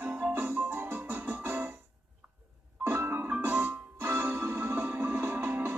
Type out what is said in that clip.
(no speech)